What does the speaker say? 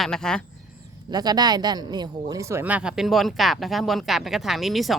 นะคะ แล้วก็ได้ด้านนี่โหนี่สวยมากค่ะ เป็นบอนกาบนะคะ บอนกาบในกระถางนี้มีสอง